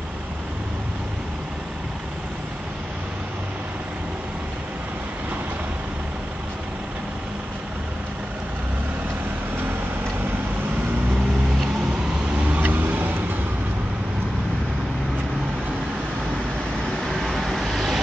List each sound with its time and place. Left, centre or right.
12.4 s vehicle: right
12.6 s vehicle: right
17.0 s vehicle: centre